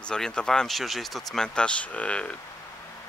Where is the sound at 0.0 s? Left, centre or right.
Centre.